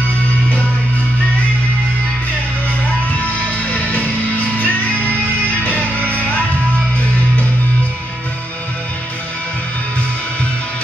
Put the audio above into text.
Like today never happened. Today never happened.